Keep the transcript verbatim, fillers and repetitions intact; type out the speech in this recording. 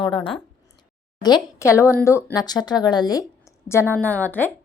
ನೋಡೋಣ. ಹಾಗೆ ಕೆಲವೊಂದು ನಕ್ಷತ್ರಗಳಲ್ಲಿ ಜನನವಾದರೆ.